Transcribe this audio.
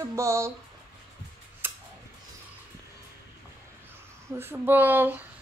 Ball. Where's your ball?